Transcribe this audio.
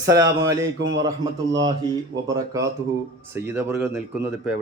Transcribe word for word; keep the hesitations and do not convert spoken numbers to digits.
അസ്സലാമു അലൈക്കും വറഹ്മത്തുള്ളാഹി വബറകാതുഹു. സയ്യിദ് അവറുകൾ നിൽക്കുന്നത് ഇപ്പോൾ.